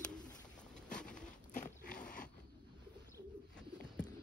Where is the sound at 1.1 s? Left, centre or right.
Left.